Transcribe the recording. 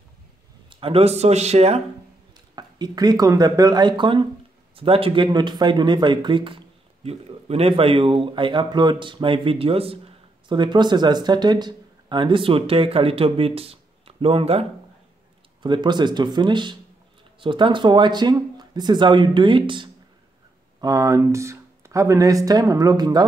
And also share. You click on the bell icon so that you get notified whenever I upload my videos. So the process has started, and this will take a little bit longer for the process to finish. So thanks for watching. This is how you do it, and have a nice time. I'm logging out.